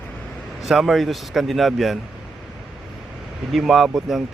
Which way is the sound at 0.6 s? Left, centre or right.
Centre.